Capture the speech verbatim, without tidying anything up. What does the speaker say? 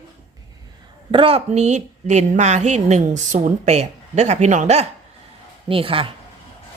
รอบนี้เด่นมาที่หนึ่งศูนย์แปดเด้อค่ะพี่น้องเด้อ นี่ค่ะ